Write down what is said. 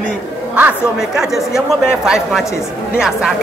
Ni a sɛ ɔmɛka kyerɛ sɛ yɛmmɔ bɛyɛ five matches ne yɛasa.